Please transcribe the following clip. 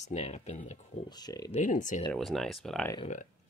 Snap in the cool shade. They didn't say that it was nice, but I